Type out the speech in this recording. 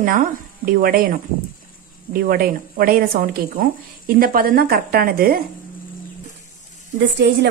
இப்படி உடையணும், இப்படி உடையணும், உடையிற சவுண்ட் கேட்கும். இந்த பதம் தான் கரெக்டானது. இந்த ஸ்டேஜில்.